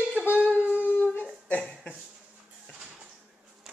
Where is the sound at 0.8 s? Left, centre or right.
Left.